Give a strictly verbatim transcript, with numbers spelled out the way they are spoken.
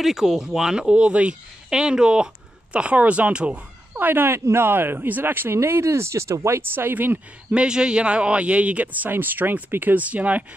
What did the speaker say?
Vertical one or the and or the horizontal? I don't know. Is it actually needed? Is just a weight saving measure? You know, oh yeah, you get the same strength because, you know,